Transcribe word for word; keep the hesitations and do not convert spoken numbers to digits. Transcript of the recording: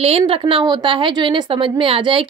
Plane रखना होता है जो इन्हें समझ में आ जाए।